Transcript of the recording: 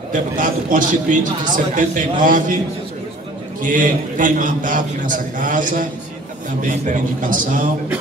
Deputado constituinte de 79, que tem mandato nessa casa, também por indicação.